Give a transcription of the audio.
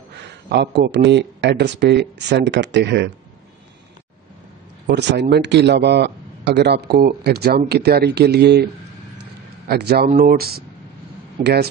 आपको अपने एड्रेस पे सेंड करते हैं। और असाइनमेंट के अलावा अगर आपको एग्ज़ाम की तैयारी के लिए exam notes, gas.